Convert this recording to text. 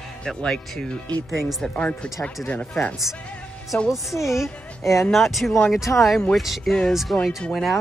that like to eat things that aren't protected in a fence. So we'll see in not too long a time which is going to win out.